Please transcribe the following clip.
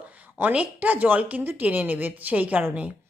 অনেকটা জল কিন্তু টেনে নেবে সেই কারণে।